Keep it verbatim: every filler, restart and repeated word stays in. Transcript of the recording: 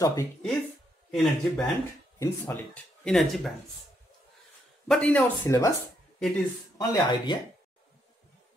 Topic is energy band in solid, energy bands. But in our syllabus, it is only idea.